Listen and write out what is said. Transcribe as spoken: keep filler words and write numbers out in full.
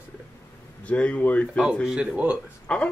January fifteenth. Oh shit, it was. I